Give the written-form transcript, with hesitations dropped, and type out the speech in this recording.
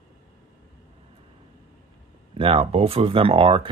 Now, both of them are